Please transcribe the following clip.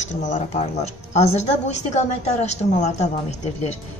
Araşdırmalar aparılır. Hazırda bu istiqamətdə araşdırmalar davam etdirilir.